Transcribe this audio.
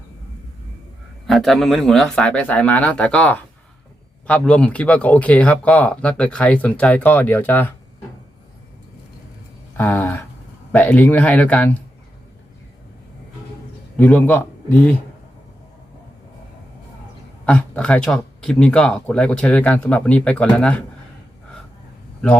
อาจจะมันเหมือนหัวนะสายไปสายมานะ แต่ก็ ภาพรวมผมคิดว่าก็โอเคครับ ก็ถ้าเกิดใครสนใจก็เดี๋ยวจะ แปะลิงก์ไว้ให้แล้วกัน ดูรวมก็ดี อ่ะถ้าใครชอบคลิปนี้ก็กดไลค์กดแชร์ด้วยกันสำหรับวันนี้ไปก่อนแล้วนะ